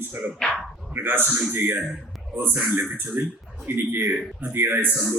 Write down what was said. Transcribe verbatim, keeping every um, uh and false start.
പുസ്തകം പ്രകാശനം ചെയ്യാൻ അവസരം ലഭിച്ചതിൽ എനിക്ക് അതിയായ സന്തോഷം.